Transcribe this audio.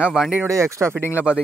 வண்டியினுடைய extra ஃபிட்டிங்கில் பார்த்தீங்கன்னா.